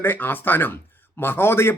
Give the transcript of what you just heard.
ആസ്ഥാനം മഹോദയ.